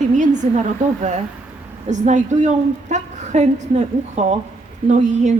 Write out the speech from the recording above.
Międzynarodowe znajdują tak chętne ucho, no i